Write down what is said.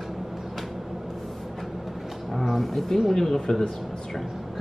I think we're going to go for this one, strength.